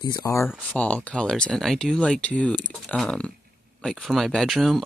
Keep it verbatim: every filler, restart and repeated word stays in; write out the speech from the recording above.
These are fall colors, and I do like to, um, like for my bedroom,